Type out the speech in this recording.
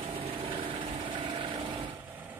(no speech)